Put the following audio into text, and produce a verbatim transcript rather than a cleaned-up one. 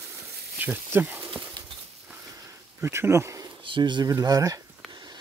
Getdim. Bütün o zirzibilləri.